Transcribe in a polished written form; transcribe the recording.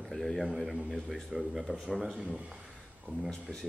Allò ja no era només la història d'una persona, sinó com una espècie.